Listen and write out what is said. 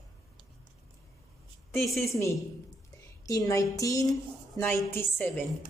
This is me in 1997.